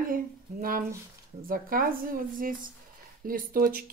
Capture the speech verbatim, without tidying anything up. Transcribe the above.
Нам заказы вот здесь, листочки.